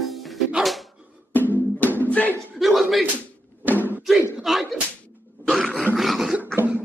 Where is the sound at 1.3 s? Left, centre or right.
Left.